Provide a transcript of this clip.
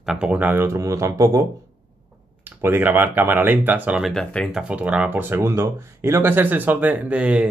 Tampoco es nada del otro mundo tampoco. Podéis grabar cámara lenta, solamente a 30 fotogramas por segundo. Y lo que es el sensor de